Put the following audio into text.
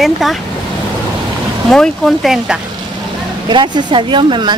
Muy contenta. Gracias a Dios me mandó.